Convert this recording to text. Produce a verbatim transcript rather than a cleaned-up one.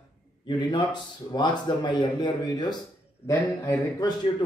You did not watch the my earlier videos, then I request you to.